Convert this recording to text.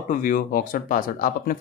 To view hotspot password. आप अपने।